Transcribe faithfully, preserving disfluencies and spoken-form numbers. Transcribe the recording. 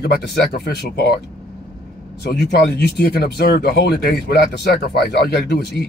About the sacrificial part. So you probably, you still can observe the holy days without the sacrifice. All you got to do is eat.